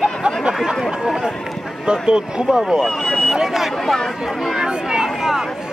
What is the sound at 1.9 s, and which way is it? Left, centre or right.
Speech, right.